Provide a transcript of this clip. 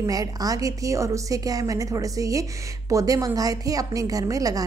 Made आ गई थी और उससे क्या है, मैंने थोड़े से ये पौधे मंगाए थे अपने घर में लगाने।